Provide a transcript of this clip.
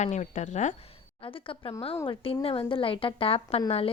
பண்ணி விட்டுறேன். அதுக்கப்புறமா உங்கள் டின்னை வந்து லைட்டாக டேப் பண்ணாலே.